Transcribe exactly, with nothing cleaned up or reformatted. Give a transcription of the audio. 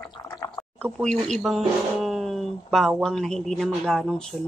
Ko po yung ibang bawang na hindi na maganong sunog.